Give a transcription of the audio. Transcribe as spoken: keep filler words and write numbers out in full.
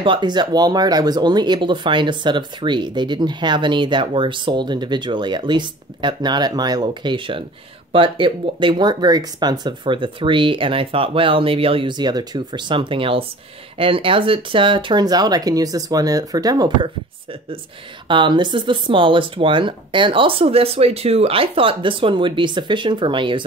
I bought these at Walmart. I was only able to find a set of three. They didn't have any that were sold individually, at least at, not at my location. But it they weren't very expensive for the three, and I thought, well, maybe I'll use the other two for something else. And as it uh, turns out, I can use this one for demo purposes. Um, this is the smallest one. And also this way too, I thought this one would be sufficient for my use.